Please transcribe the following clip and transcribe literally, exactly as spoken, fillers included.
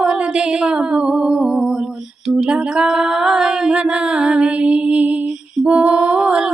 देवा बोल, तुला काय म्हणावे? बोल.